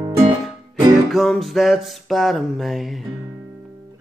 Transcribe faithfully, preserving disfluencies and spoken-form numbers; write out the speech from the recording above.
Here comes that Spider-Man.